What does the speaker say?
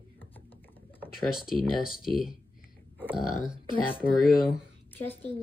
Trusty Dusty, Caparoo. Trusty.